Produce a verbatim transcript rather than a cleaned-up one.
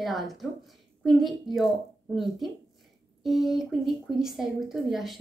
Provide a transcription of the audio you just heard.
L'altro, quindi li ho uniti e quindi qui di seguito vi lascio.